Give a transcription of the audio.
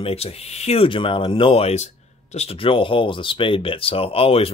Makes a huge amount of noise just to drill a hole with a spade bit, so always